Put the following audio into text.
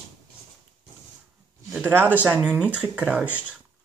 De draden zijn nu niet gekruist.